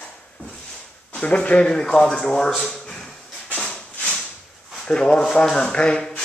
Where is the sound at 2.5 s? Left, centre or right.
Centre.